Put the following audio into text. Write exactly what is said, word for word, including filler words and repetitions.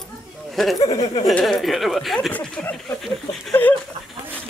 Ganun ba?